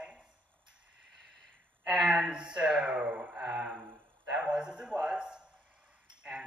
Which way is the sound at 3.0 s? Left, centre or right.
Right.